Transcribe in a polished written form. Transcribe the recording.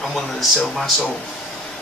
I'm willing to sell my soul.